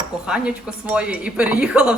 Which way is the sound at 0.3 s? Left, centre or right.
Centre.